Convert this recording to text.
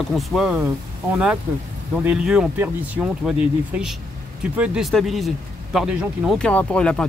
Qu'on soit en acte, dans des lieux en perdition, tu vois, des friches, tu peux être déstabilisé par des gens qui n'ont aucun rapport avec la peinture.